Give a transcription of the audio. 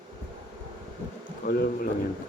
Color mo lang yan.